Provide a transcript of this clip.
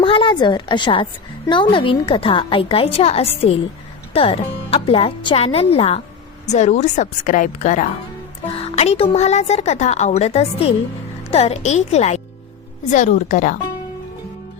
तुम्हाला जर अशाच नवनवीन कथा ऐकायच्या असतील तर आपल्या चॅनलला जरूर सबस्क्राईब करा आणि तुम्हाला जर कथा आवडत असतील तर एक लाईक जरूर करा.